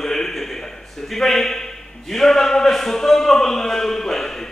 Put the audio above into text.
କେତେ ଘାତ। ସେଥିପାଇଁ ଜିରୋଟାକୁ ଗୋଟେ ସ୍ୱତନ୍ତ୍ର ପଲିନୋମିଆଲ ବୋଲି କୁହାଯାଇଥାଏ।